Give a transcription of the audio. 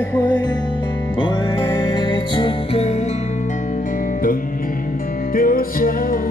花袂出嫁，当著少。